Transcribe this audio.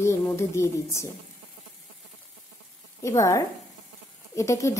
এর মধ্যে দিয়ে দিচ্ছি। এবার এটাকে